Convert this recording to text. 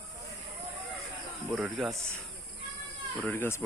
বড়ইর গাছ, বড়ইর গাছ।